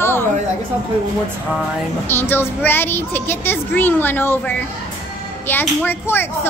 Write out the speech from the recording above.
All right, I guess I'll play one more time. Angel's ready to get this green one over. He has more corks, so